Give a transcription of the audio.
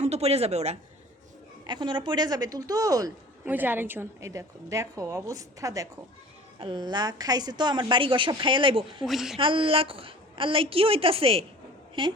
এখন তো পড়ে যাবে ওরা, এখন ওরা পড়ে যাবে। তুলতুল, ওই যে আরেকজন। এই দেখো, দেখো অবস্থা দেখো। আল্লাহ খাইছে তো আমার বাড়ি ঘর সব খাইয়া লাইবো। আল্লাহ আল্লাহ, কি হইতাছে? হ্যাঁ।